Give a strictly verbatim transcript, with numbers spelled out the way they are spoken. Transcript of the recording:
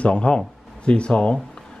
สองห้อง สี่สอง